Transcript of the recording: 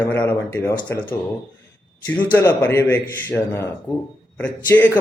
కెమెరాల వంటి వ్యవస్థలతో చిరుతల పర్యవేక్షణకు ప్రత్యేక.